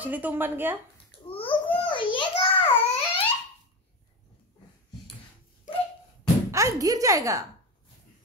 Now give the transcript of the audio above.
मछली तुम बन गया। ये आई गिर जाएगा।